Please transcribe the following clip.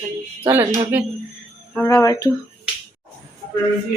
চলেন ভাবি, আমরা আবার একটু।